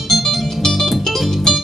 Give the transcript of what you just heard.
(no speech)